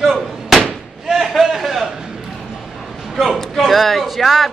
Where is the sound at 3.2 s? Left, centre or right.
Centre.